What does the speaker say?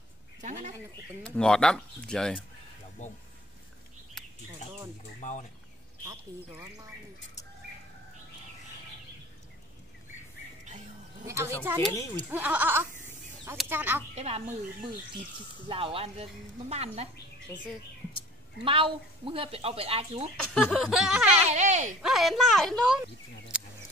Ngọt lắm. Trời. Lẩu bông. Mau này. Cá pì của mau này. Au đi chan đi. Au, au, au. Au đi chan, au. Cái bà mừ kịp lẩu ăn nó mặn đấy. Mau, mừ au pay ai chú. Pè đi. Mà em lao, em luôn.